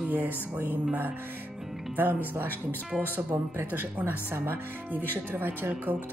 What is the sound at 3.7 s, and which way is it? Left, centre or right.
Speech, right.